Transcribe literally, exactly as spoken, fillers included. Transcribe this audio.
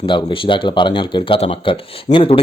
ഉണ്ടാകും, രക്ഷിതാക്കൾ പറഞ്ഞാൽ കേൾക്കാത്ത മക്കൾ, ഇങ്ങനെ തുടങ്ങി.